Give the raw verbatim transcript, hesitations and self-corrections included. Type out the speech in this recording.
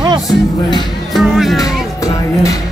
Do you?